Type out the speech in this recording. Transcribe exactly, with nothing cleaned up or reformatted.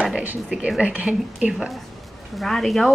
Foundations together again ever. Rightio.